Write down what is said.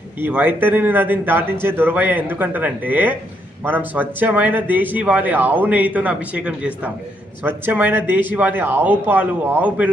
ఈ వైతరిణి నదిని దాటించే దొరవయ్య ఎందుకంటారంటే మనం స్వచ్ఛమైన దేశీవాలి ఆవు నెయ్యితో అభిషేకం చేస్తాం. స్వచ్ఛమైన దేశీవాలి ఆవు పాలు, ఆవు పెరుగు.